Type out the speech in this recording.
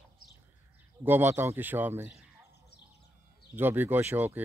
गौ माताओं की सेवा में जो भी गौ सेवा के।